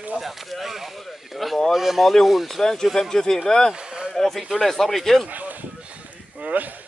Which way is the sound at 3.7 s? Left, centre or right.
Right.